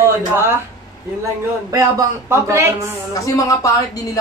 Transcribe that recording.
Di ba? Yun lang yun. Mayabang. Pa-flex! Kasi mga pangit din nila.